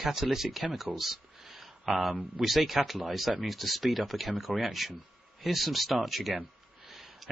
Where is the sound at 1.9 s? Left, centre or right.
Right.